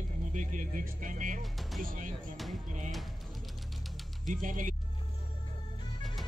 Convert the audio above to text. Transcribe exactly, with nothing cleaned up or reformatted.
महोदय की अध्यक्षता में पुलिस लाइन प्रांगण पर आज दीपावली।